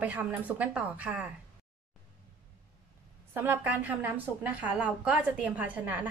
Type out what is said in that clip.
ไปทำน้ำซุปกันต่อค่ะ สำหรับการทำน้ำซุปนะคะ เราก็จะเตรียมภาชนะ